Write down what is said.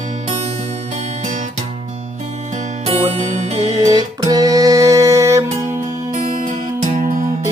พลเอกเปรม